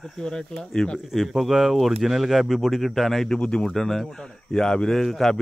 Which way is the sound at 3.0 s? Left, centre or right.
Centre.